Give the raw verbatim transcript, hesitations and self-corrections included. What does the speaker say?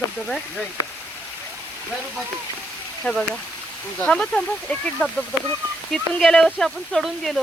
धबधबा आहे. हे बघा, थांबा थांबा, एक एक धबधबा दाखवतो. इथून गेल्या वर्षी आपण चढून गेलो.